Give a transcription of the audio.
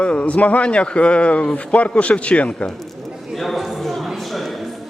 Змаганнях в парку Шевченка.